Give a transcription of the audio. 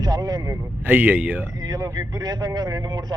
చల్లలేను నేను. అయ్యయ్యో. ఇలా విపరీతంగా 2-3.